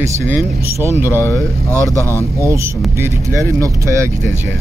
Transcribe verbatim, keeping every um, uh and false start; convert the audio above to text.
Son durağı Ardahan olsun dedikleri noktaya gideceğiz.